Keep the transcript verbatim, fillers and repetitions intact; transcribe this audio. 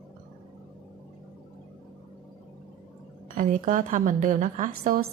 อันนี้ก็ทำเหมือนเดิมนะคะ โซ่